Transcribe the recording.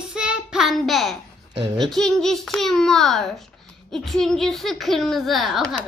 Pembe. Evet. İkincisi mor. Üçüncüsü kırmızı. O kadar.